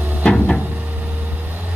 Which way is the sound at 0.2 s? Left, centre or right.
Centre.